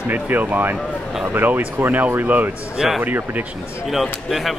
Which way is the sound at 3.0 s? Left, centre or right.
Right.